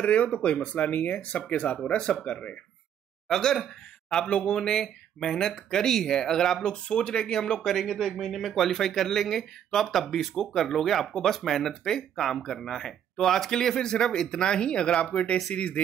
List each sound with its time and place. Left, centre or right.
0.0 s speech: left
3.3 s speech: centre
7.7 s speech: centre; by 15.8 s left